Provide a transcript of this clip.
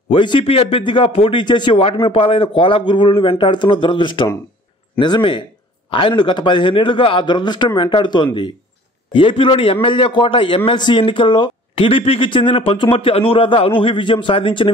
YCP అభ్యర్థిగా పోటీ చేసి ఓటమి పాలైన కోలా గురువులను వెంటాడుతున్న దురదృష్టం. నిజమే, ఆయనను గత 15 ఏళ్లుగా ఆ దురదృష్టం వెంటాడుతోంది. ఏపీలోని ఎమ్మెల్యే కోట ఎమ్మెల్సీ ఎన్నికల్లో టీడీపీకి చెందిన పంచుమర్తి అనురాధ అనూహ్య విజయం సాధించిన.